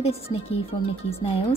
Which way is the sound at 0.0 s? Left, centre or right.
Centre.